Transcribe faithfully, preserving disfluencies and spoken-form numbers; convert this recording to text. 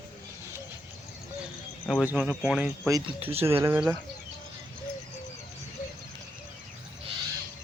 આ બાજુ મને પોણી પી દીધું છે વહેલા વહેલા.